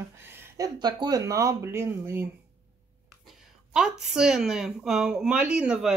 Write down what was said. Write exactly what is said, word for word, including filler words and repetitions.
Это такое на блины. А цены? Малиновая.